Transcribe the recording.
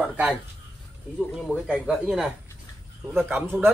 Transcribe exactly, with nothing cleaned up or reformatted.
Đoạn cành, ví dụ như một cái cành gãy như này, chúng ta cắm xuống đất.